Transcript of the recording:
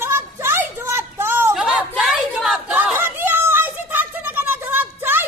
জবাব চাই, জবাব দাও। জবাব চাই, জবাব দাও। বাধা দিয়েও আইসি থাকছে না কেন? জবাব চাই।